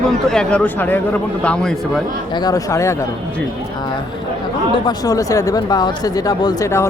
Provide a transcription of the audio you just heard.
পর্যন্ত 11, 11.5 পর্যন্ত দাম হয়েছে ভাই। 11, 11.5। জি। আর এখন 2-500 হলে ছেড়ে দেবেন, বা হচ্ছে যেটা বলছে এটা।